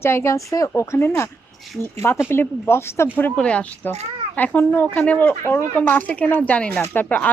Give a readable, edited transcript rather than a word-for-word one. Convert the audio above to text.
জায়গা আছে, ওখানে না বাতাবি লেবু বস্তা ভরে ভরে আসতো। এখন ওখানে ওরকম আছে কিনা জানি না। তারপর।